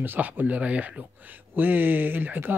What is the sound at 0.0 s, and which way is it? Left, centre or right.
Speech, right.